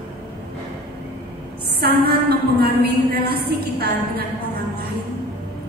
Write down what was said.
Sangat mempengaruhi relasi kita dengan orang lain.